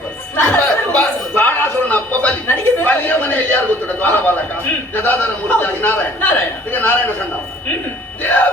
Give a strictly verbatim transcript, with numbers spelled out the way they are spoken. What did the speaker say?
ಬ- ಬಾಣಾಸುರನ ಅಪ್ಪ ಬಲಿ. ನನಗೆ ಬೇಡ. ಬಲಿಯ ಮನೆಯಲ್ಲಿ ಯಾರು ಗೊತ್ತುಂಟ? ದ್ವಾರಪಾಲಕ ಗದಾಧರ ಮೂರ್ತಿಯಾಗಿ ನಾರಾಯಣ. ನಾರಾಯಣ. ಈಗ ನಾರಾಯಣ ಸಣ್ಣ. ಹ್ಮ್. ದೇವ.